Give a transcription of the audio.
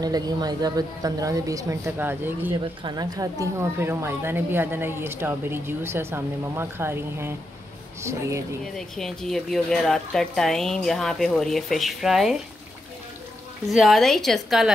लगी माइदा बस 15 से 20 मिनट तक आ जाएगी। बस खाना खाती हूँ और फिर माइदा ने भी आ जाना। ये स्ट्रॉबेरी जूस है, सामने मम्मा खा रही हैं। चलिए जी, ये देखिए जी अभी हो गया रात का टाइम। यहाँ पे हो रही है फ़िश फ्राई, ज़्यादा ही चस्का।